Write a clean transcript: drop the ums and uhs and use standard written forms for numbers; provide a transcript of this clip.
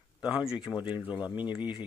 Daha önceki modelimiz olan Mini Wi-Fi.